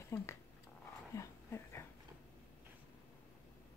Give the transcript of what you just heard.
I think. Yeah, there we go.